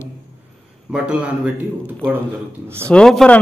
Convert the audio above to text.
బట్టలు నానబెట్టి ఉతుక్కోవడం జరుగుతుంది. సూపర్.